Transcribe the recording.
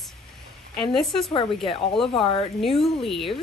And this is where we get all of our new leaves.